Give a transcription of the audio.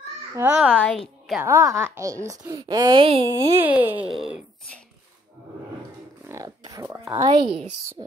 Oh, guys, it is a price.